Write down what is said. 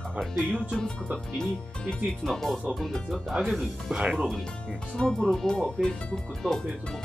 で、YouTube 作った時に、いついつの放送分ですよってあげるんですよ、ブログに。そのブログを Facebook と Facebook